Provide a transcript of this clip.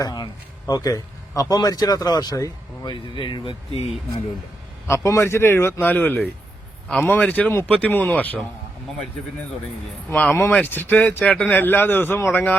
ആണ്. ഓക്കെ. അപ്പം മരിച്ചിട്ട് എത്ര വർഷമായി? അപ്പം മരിച്ചിട്ട് 74 കൊല്ലം. അപ്പം മരിച്ചിട്ട് 74 കൊല്ലമായി. അമ്മ മരിച്ചിട്ട് 33 വർഷം. അമ്മ മരിച്ച പിന്നെ തുടങ്ങിയില്ലേ? അമ്മ മരിച്ചിട്ട് ചേട്ടൻ എല്ലാ ദിവസവും മുടങ്ങാ.